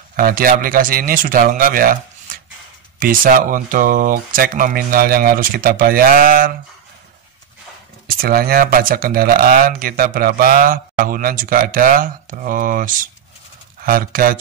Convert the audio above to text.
Nah, di aplikasi ini sudah lengkap ya. Bisa untuk cek nominal yang harus kita bayar, istilahnya pajak kendaraan kita berapa, tahunan juga ada, terus harga.